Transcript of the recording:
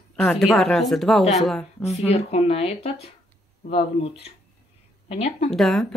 А, два раза, два узла. Сверху на этот, вовнутрь. Понятно? Да.